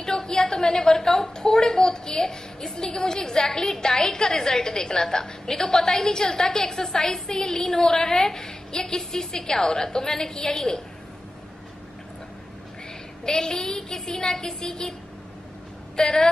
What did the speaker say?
कीटो किया तो मैंने वर्कआउट थोड़े बहुत किए, इसलिए कि मुझे एग्जैक्टली डाइट का रिजल्ट देखना था, नहीं तो पता ही नहीं चलता कि एक्सरसाइज से ये लीन हो रहा है या किस चीज से क्या हो रहा है, तो मैंने किया ही नहीं। डेली किसी ना किसी की तरह।